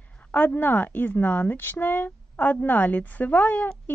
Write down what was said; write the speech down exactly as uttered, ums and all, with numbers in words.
одна изнаночная, одна лицевая.